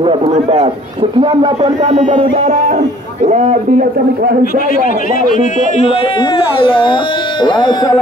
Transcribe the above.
24. Sekian laporan kami dari udara. Wabillahi taufiq wal hidayah wal inayah.